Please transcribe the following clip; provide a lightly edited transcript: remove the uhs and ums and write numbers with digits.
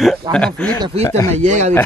Ah, no, fuiste, me llega, bicho.